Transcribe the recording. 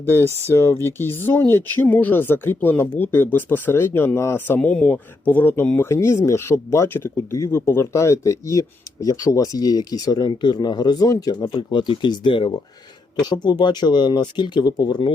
Десь в якійсь зоні, чи може закріплена бути безпосередньо на самому поворотному механізмі, щоб бачити, куди ви повертаєте. І якщо у вас є якийсь орієнтир на горизонті, наприклад, якесь дерево, то щоб ви бачили, наскільки ви повернули.